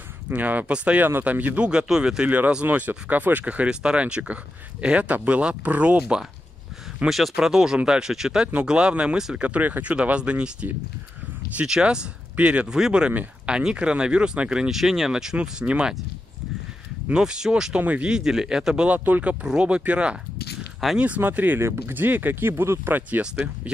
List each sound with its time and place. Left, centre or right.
0.3 s speech: right
1.7 s speech: centre
2.2 s speech: right
7.3 s speech: centre
17.1 s speech: centre
17.7 s speech: right
18.0 s speech: centre
18.9 s speech: right
19.4 s speech: centre
20.8 s speech: centre
21.2 s speech: right
21.5 s speech: right
21.9 s speech: right